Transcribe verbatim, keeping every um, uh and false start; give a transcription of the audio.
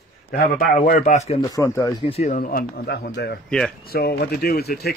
They have a, ba- a wire basket in the front there, as you can see it on, on, on that one there. Yeah. So what they do is they take